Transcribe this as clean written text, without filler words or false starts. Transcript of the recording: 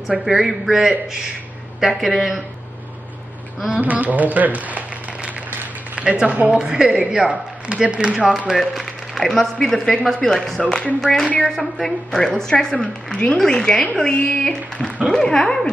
It's like very rich, decadent. The whole fig. It's a whole fig, yeah. Dipped in chocolate. It must be, the fig must be like soaked in brandy or something. All right, let's try some jingly jangly. What do we have?